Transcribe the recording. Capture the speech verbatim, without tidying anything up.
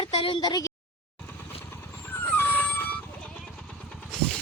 ತಲೆಂದರಿಗೆ.